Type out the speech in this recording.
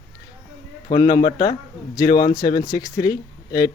Phone নাম্বারটা 01763 8।